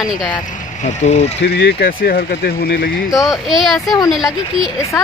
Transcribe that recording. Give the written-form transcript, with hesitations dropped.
नहीं गया था। हाँ, तो फिर ये कैसे हरकतें होने लगी? तो ये ऐसे होने लगी कि सर।